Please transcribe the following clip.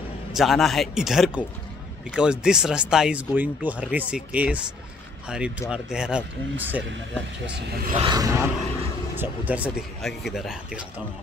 जाना है इधर को, because this रास्ता is going to Rishikesh, Haridwar, Dehradun, Srinagar, Joshimath, Badrinath. सब उधर से दिखेगा कि किधर है, दिखाता हूँ।